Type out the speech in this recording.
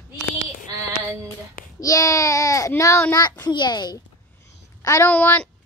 The end. Yeah, no, not yay. I don't want.